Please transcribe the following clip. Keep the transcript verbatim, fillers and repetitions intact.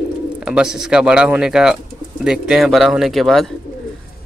बस इसका बड़ा होने का देखते हैं, बड़ा होने के बाद।